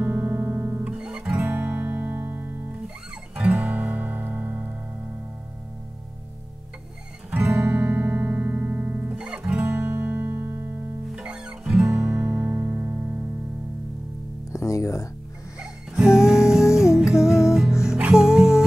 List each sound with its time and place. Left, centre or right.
0.0 s music: right
0.8 s music: centre; by 2.6 s right
3.3 s music: centre
7.2 s music: centre
9.2 s guitar: centre
11.1 s music: centre
12.0 s music: right
14.5 s music: left
15.6 s music: centre